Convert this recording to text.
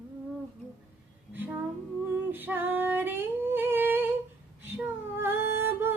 সংসারে সব।